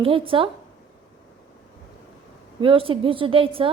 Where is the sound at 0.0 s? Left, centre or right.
Right.